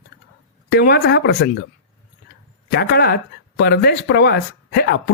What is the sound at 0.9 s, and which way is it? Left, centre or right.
Speech, left.